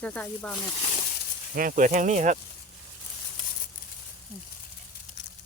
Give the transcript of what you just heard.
จะอยู่บ่าวแม่ แห้งเปิดแห้งนี่ครับ